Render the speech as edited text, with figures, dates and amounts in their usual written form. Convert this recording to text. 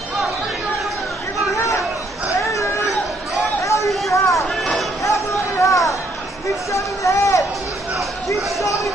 Give him hip. Now use your half. Half on your half. Keep shoving the head. Keep shoving.